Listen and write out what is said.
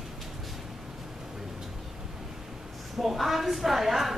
Bom, a água espraiada.